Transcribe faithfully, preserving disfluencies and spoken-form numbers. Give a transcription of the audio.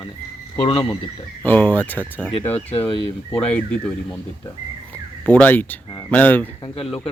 মানে পুরোনো মন্দিরটা। ও আচ্ছা আচ্ছা। যেটা হচ্ছে ওই পোড়া ইট দিয়ে তৈরি মন্দিরটা। পোড়া ইট। হ্যাঁ, মানে এখানকার লোকেরা।